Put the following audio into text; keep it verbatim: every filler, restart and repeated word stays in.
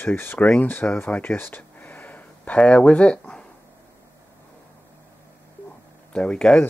Bluetooth screen, so if I just pair with it, there we go.